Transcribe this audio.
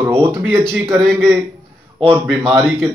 Growth भी अच्छी करेंगे और बीमारी के।